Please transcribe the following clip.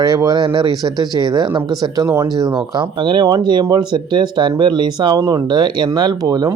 പഴയ പോലെ തന്നെ റീസെറ്റ് ചെയ്ത് നമുക്ക് സെറ്റ് ഒന്ന് ഓൺ ചെയ്ത് നോക്കാം. അങ്ങനെ ഓൺ ചെയ്യുമ്പോൾ set stand by release ആവുന്നുണ്ട്. എന്നാൽ പോലും